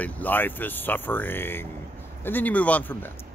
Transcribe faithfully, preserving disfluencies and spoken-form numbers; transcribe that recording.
Life is suffering. And then you move on from that.